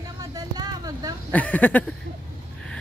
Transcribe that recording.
Madala, magdam.